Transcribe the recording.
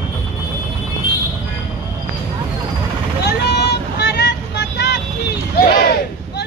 बोलो भारत माता की।